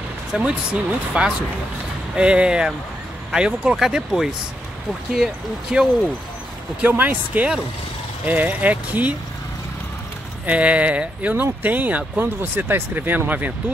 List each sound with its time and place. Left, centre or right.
0.3 s speech: centre
5.7 s speech: centre
6.8 s speech: right
10.4 s speech: centre